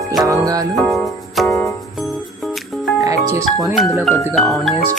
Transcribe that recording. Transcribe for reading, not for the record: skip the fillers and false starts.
లవంగాలు యాడ్ చేసుకొని ఇందులో కొద్దిగా ఆనియన్స్.